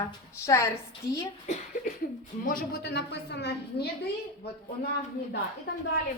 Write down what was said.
Шерсті. Може бути написано гніди, от вона гніда. І там далі.